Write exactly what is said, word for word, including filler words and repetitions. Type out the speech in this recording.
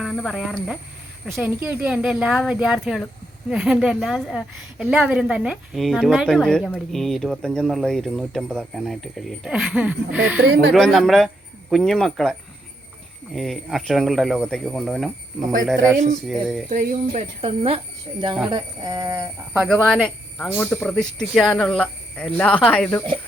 ആണെന്ന് പറയാറുണ്ട്. പക്ഷേ എനിക്ക് കിട്ടിയ എന്റെ എല്ലാ വിദ്യാർത്ഥികളും, എന്റെ എല്ലാ എല്ലാവരും തന്നെ ഈ ഇരുപത്തഞ്ച് നന്നായിട്ട് വായിക്കാൻ പഠിക്കും. ഈ ഇരുപത്തഞ്ചെന്നുള്ളത് ഇരുന്നൂറ്റമ്പതാക്കാനായിട്ട് കഴിയട്ടെ. അപ്പൊ എത്രയും മുഴുവൻ നമ്മുടെ കുഞ്ഞുമക്കളെ ഈ അക്ഷരങ്ങളുടെ ലോകത്തേക്ക് കൊണ്ടുവരണം. നമ്മളുടെ എത്രയും രാക്ഷസ എത്രയും പെട്ടെന്ന് ഞങ്ങളുടെ ഭഗവാനെ അങ്ങോട്ട് പ്രതിഷ്ഠിക്കാനുള്ള എല്ലാ ഇതും.